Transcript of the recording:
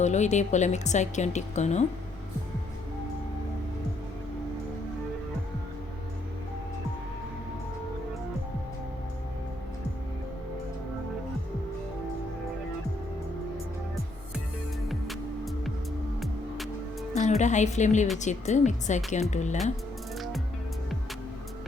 ಇದೇ ಪೋಲೆ ಮಿಕ್ಸ್ ಹಾಕಿ ಟಿಕ್ಕೊನು. ನಾನಿവിടെ ಹೈ ಫ್ಲೇಮ್ಲಿ വെച്ചിട്ട് ಮಿಕ್ಸ್ ಹಾಕಿ ಉಂಟುಲ್ಲ.